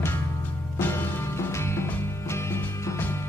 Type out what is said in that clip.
(no speech)